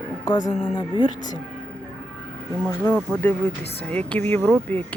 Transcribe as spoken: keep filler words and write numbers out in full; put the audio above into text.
Указано на бірці. І можливо подивитися, які в Європі, які.